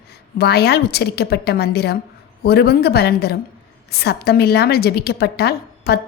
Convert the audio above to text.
வாயால் உச்சரிக்கப்பட்ட மந்திரம் ஒரு பங்கு பலன் தரும். சப்தம் இல்லாமல் ஜபிக்கப்பட்டால் 10.